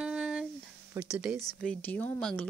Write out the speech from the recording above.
For today's video,